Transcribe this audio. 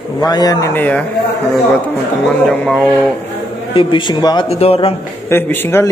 Lumayan ini ya kalau buat teman-teman yang mau. Bising banget itu orang. Bising kali.